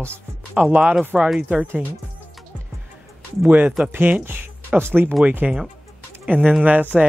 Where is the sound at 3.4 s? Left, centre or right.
Right.